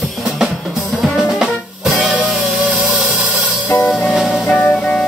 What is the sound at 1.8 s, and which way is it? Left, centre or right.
Music, right.